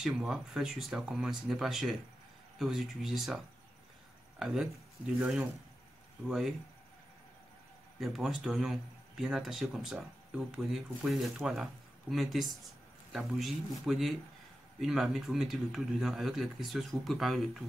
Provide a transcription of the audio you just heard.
Chez moi, faites juste la commande, ce n'est pas cher. Et vous utilisez ça avec de l'oignon. Vous voyez, les branches d'oignon bien attachées comme ça. Et vous prenez les trois là, vous mettez la bougie, vous prenez une marmite, vous mettez le tout dedans avec les cristaux, vous préparez le tout.